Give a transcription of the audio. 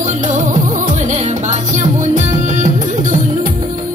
లోన బాహ్యమునందును.